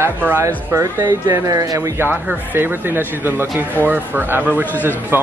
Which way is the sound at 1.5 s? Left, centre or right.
Right.